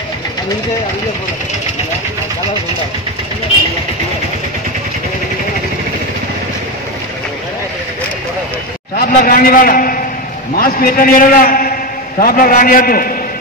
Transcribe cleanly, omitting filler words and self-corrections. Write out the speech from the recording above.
షాప్లకు రాని వాళ్ళ మాస్క్ పెట్టని ఎడల షాప్లకు రానియద్దు.